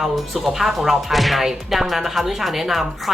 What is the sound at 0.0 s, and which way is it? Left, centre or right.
Speech, centre.